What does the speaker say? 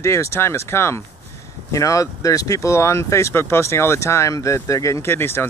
Whose time has come. You know, there's people on Facebook posting all the time that they're getting kidney stones.